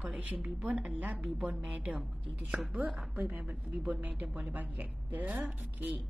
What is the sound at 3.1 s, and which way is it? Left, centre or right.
A woman's voice, right.